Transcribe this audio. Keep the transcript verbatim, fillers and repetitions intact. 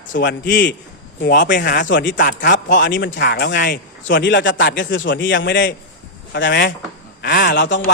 ส่วนที่หัวไปหาส่วนที่ตัดครับ เพราะอันนี้มันฉากแล้วไง ส่วนที่เราจะตัดก็คือส่วนที่ยังไม่ได้ เข้าใจไหมอ่าเราต้อง